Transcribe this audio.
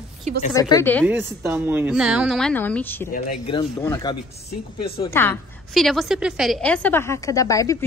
Que você vai perder. Essa aqui é desse tamanho assim. Não, não é não, é mentira. Ela é grandona, cabe 5 pessoas aqui dentro. Filha, você prefere essa barraca da Barbie?